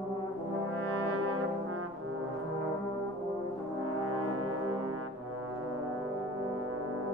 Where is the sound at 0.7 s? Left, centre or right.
Right.